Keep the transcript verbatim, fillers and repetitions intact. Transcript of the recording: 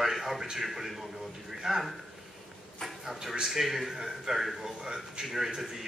Arbitrary polynomial of degree m, after rescaling a variable, uh, generated V.